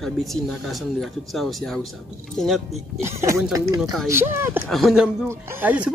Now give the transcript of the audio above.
Betina, Cassandra, tout sa yo se Awousa. Tout nèt, e konn sa m di w, nou kaye. Konn sa m di w, a si.